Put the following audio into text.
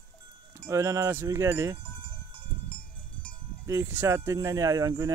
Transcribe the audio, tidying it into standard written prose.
Öğlen arası bir geliyor. Bir iki saat dinleniyor hayvan. Güne.